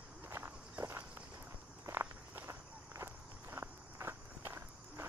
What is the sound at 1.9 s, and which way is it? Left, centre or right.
Walk, right.